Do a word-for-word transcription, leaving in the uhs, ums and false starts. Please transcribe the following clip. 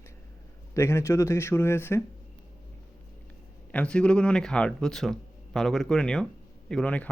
তো এখানে চোদ্দো থেকে শুরু হয়েছে। এমসিকিউগুলো কিন্তু অনেক হার্ড, বুঝছো? ভালো করে করে নিও, এগুলো অনেক।